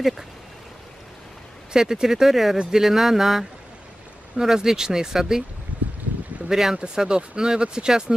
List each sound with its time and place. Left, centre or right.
1.7 s speech: centre
6.5 s speech: centre
6.8 s speech: right